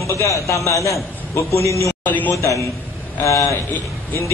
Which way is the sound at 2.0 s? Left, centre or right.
Left.